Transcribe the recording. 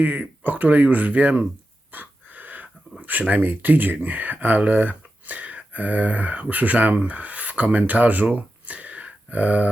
O której już wiem przynajmniej tydzień, ale usłyszałem w komentarzu.